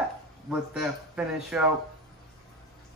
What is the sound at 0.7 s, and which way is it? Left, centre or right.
Speech, centre.